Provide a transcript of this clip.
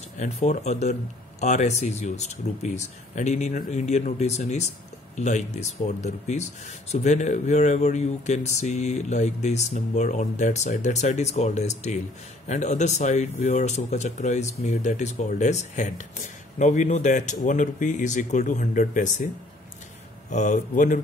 And for other RS is used, rupees, and in Indian notation is like this for the rupees. So wherever you can see like this number on that side, that side is called as tail, and other side where Ashoka Chakra is made, that is called as head. Now we know that 1 rupee is equal to 100 paise. 1